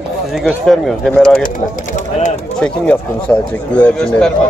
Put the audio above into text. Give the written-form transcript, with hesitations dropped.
Sizi göstermiyoruz ya, merak etme. Çekim yaptım sadece güvercinleri.